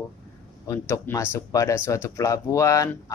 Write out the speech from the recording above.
untuk masuk pada suatu pelabuhan.